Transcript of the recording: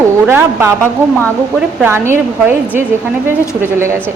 ওরা বাবা গো মা গো করে প্রাণের ভয়ে যে যেখানে পেরেছে ছুটে চলে গেছে।